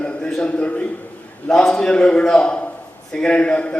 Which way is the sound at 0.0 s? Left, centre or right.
Centre.